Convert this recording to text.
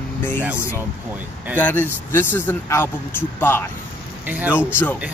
Amazing. That was on point. And this is an album to buy. No joke.